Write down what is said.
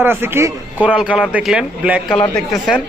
আছে কি coral colour দেখলেন, ব্ল্যাক কালার দেখতেছেন।